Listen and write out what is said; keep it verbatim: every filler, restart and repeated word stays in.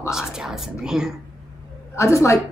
She's jealous of me. I just like.